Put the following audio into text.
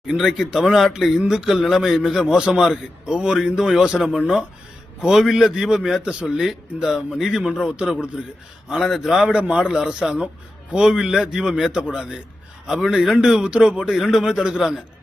இன்றைக்கு தமிழ்நாட்டில் இந்துக்கள் நிலைமை மிக மோசமா இருக்கு. ஒவ்வொரு இந்துவும் யோசனை பண்ணும். கோவில்ல தீபம் ஏத்த சொல்லி இந்த நீதிமன்றம் உத்தரவு கொடுத்திருக்கு. ஆனா இந்த திராவிட மாடல் அரசாங்கம் கோவில்ல தீபம் ஏத்தக்கூடாது அப்படின்னு 2 உத்தரவு போட்டு 2 முறை தடுக்கிறாங்க.